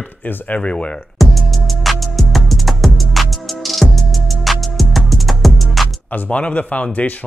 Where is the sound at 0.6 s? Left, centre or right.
Left.